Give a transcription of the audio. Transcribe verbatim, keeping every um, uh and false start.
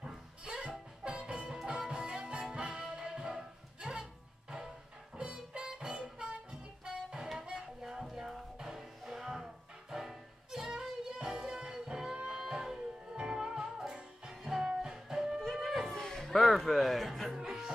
Perfect.